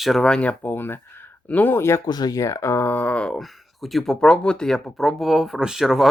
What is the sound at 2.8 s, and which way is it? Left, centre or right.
Speech, left.